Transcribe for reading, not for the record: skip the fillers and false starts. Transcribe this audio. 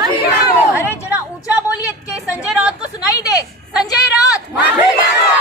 अरे जरा ऊंचा बोलिए कि संजय राउत को सुनाई दे। संजय राउत।